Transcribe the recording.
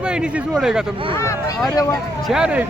बहिणीची जोड आहे का तुम्ही? अरे वा, छान आहे.